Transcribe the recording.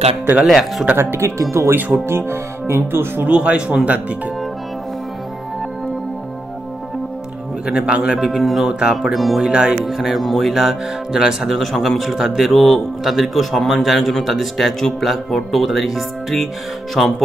কাটতে গেলে 100 টাকার টিকিট, কিন্তু ওই শোটি কিন্তু শুরু হয় সন্ধ্যার দিকে। এখানে বাংলার বিভিন্ন, তারপরে মহিলা, এখানে মহিলা যারা স্বাধীনতা সংগ্রামী ছিল তাদেরকেও সম্মান জানানোর জন্য তাদের statue plus photo, তাদের হিস্ট্রি সম্পর্কে।